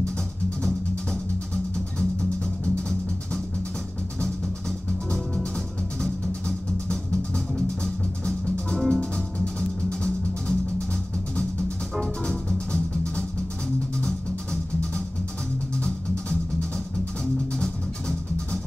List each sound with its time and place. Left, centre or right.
1.5 s music: centre
4.6 s music: centre
8.7 s music: centre
9.0 s music: centre
12.0 s music: centre